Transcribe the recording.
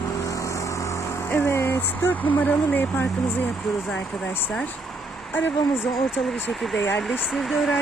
Evet, 4 numaralı L parkımızı yapıyoruz arkadaşlar. Arabamızı ortalı bir şekilde yerleştirdi.